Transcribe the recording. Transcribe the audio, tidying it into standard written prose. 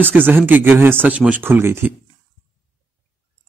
उसके जहन की गिरहें सचमुच खुल गई थी।